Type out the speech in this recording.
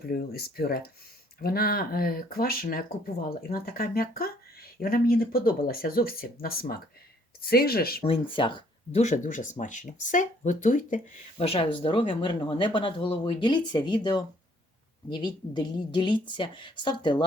З пюре. Вона квашена, я купувала, і вона така м'яка, і вона мені не подобалася зовсім на смак. В цих же ж млинцях дуже-дуже смачно. Все, готуйте. Бажаю здоров'я, мирного неба над головою. Діліться відео, діліться, ставте лайки.